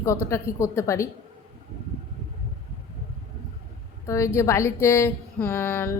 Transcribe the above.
কতটা কী করতে পারি। তো এই যে বালিতে।